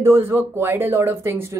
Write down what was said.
Those were quite a lot of things to